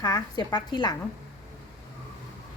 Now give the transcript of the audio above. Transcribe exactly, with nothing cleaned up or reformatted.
คะ เสียบปลั๊กที่หลัง